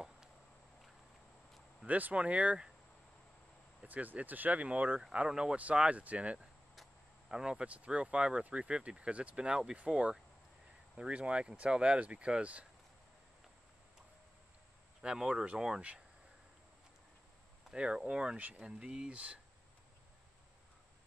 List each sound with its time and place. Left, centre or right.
1.9 s speech: right
3.8 s speech: right
15.0 s speech: centre
17.6 s speech: centre